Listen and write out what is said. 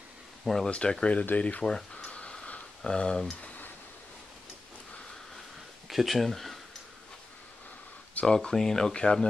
More or less decorated to 84. Kitchen. It's all clean, oak cabinets.